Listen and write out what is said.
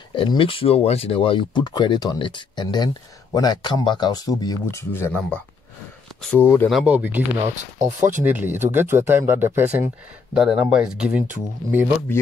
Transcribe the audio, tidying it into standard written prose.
And make sure once in a while you put credit on it, and then when I come back, I'll still be able to use the number. So the number will be given out. Unfortunately, it will get to a time that the person that the number is given to may not be